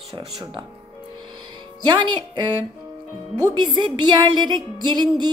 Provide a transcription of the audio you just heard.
Şöyle şurada. Yani bu bize bir yerlere gelindiği.